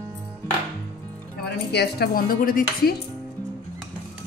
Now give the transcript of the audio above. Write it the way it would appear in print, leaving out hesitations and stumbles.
এবার আমি গ্যাসটা বন্ধ করে দিচ্ছি।